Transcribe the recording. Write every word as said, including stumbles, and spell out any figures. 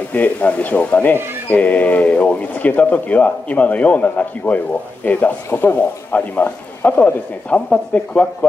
手なんでしょうかね、えー、を見つけた時は今のような鳴き声を出すこともあります。あとはですね、単発でクワックワ。